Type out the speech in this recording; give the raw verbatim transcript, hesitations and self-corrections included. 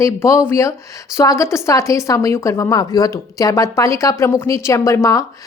ભવ્ય સ્વાગત સાથે સામૈયું કરવામાં આવ્યું હતું. ત્યારબાદ પાલિકા પ્રમુખની ચેમ્બરમાં.